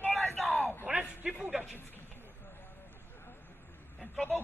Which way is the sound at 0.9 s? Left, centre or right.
Right.